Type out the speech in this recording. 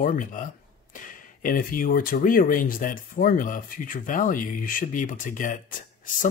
Formula. And if you were to rearrange that formula, future value, you should be able to get